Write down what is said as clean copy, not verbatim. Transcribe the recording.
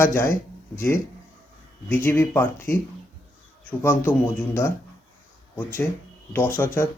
যায় যে বিজেপি প্রার্থী সুকান্ত মজুমদার হচ্ছে 10,000।